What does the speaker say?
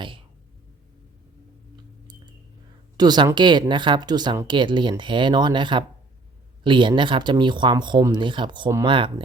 จุดสังเกตนะครับ จุดสังเกตเหรียญแท้เนาะนะครับ เหรียญนะครับจะมีความคมนี่ครับคมมาก